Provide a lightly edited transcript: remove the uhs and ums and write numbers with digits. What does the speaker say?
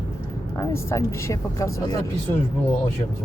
A więc tak dzisiaj pokazuję. A zapisu już było 8 zł.